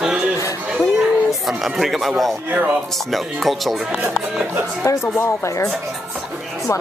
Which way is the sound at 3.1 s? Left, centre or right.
Centre.